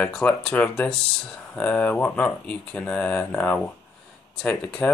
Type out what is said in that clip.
A collector of this Wotnot, you can now take the